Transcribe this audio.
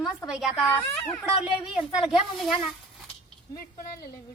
मस्त पैकी आता उकडावले बी आणि चला घ्या मम्मी, घ्या ना. मीठ पण आलेलं आहे.